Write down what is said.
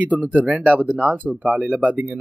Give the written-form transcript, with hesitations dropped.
92வது நாள். ஸோ காலையில் பார்த்தீங்கன்னா